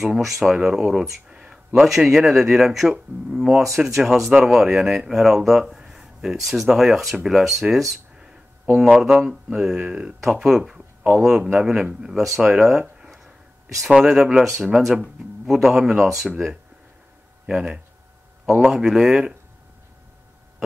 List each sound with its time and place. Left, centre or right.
0.0 s speech: centre
9.0 s speech: centre
13.0 s a sound: centre
13.8 s speech: centre
17.5 s speech: centre